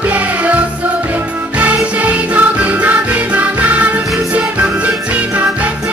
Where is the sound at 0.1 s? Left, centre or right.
Centre.